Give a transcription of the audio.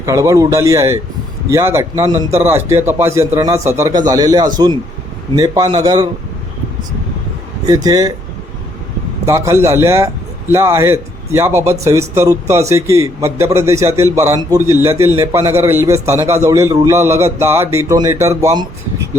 खळबळ उडाली आहे. या घटनानंतर राष्ट्रीय तपास यंत्रणा सतर्क झालेल्या असून नेपानगर येथे दाखल झालेल्या आहेत. याबाबत सविस्तर वृत्त असे की, मध्य प्रदेशातील बऱ्हाणपूर जिल्ह्यातील नेपानगर रेल्वे स्थानकाजवळील रुळालगत 10 डिटोनेटर बॉम्ब.